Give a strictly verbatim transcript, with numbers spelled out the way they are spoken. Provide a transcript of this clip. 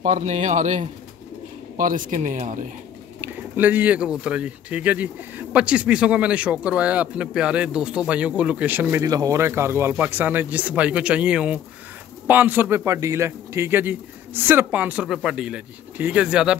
पर नए आ रहे हैं, पर इसके नए आ रहे हैं। ले जी, ये कबूतर है जी, ठीक है जी। पच्चीस पीसों का मैंने शौक करवाया अपने प्यारे दोस्तों भाइयों को। लोकेशन मेरी लाहौर है, कार्गो ऑल पाकिस्तान है। जिस भाई को चाहिए हो, पाँच सौ रुपये पर डील है, ठीक है जी। सिर्फ पाँच सौ रुपये पर डील है जी, ठीक है। ज़्यादा।